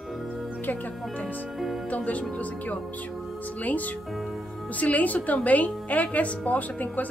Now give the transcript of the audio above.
O que é que acontece? Então Deus me trouxe aqui, ó, silêncio. O silêncio também é resposta. Tem coisa